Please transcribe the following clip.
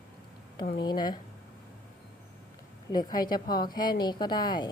ตรงนี้นะ หรือใครจะพอแค่นี้ก็ได้